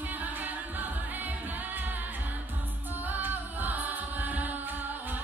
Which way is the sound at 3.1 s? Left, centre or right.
Right.